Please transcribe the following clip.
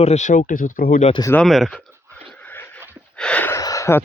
Решевки тут прогулятися, да, Мерик? А.